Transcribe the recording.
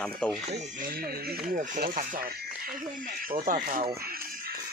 ประตู เนี่ยโต๊ะจัด โต๊ะตาขาว